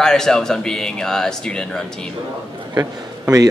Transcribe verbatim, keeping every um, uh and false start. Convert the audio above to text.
Pride ourselves on being a student-run team. Okay. Let me.